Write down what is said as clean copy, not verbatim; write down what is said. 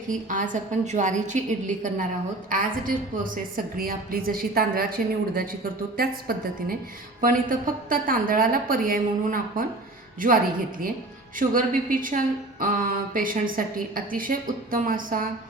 की आज आपण ज्वारीची इडली करणार आहोत. As it is process सगळी आपली जशी तांदळाची आणि उडदाची करतो त्याच पद्धतीने, पण इथं फक्त तांदळाला पर्याय म्हणून आपण ज्वारी घेतली आहे. शुगर बीपीच्या पेशंटसाठी अतिशय उत्तम असा.